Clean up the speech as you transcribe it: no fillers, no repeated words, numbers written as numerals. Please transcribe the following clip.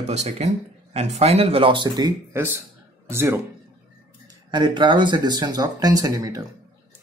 Per second and final velocity is 0 and it travels a distance of 10 cm.